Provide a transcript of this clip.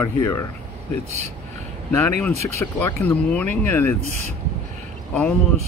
Here. It's not even 6 o'clock in the morning and it's almost